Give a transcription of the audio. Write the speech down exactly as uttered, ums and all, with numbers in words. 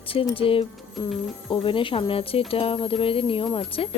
যে ওভেনের সামনে আছে, এটা আমাদের বাড়িতে নিয়ম আছে।